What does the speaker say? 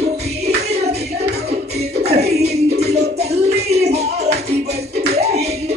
ఇంటిలో తల్లి హారతి బట్టే.